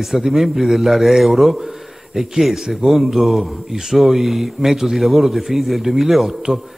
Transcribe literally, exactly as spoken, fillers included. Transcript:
Stati membri dell'area euro e che, secondo i suoi metodi di lavoro definiti nel duemilaotto,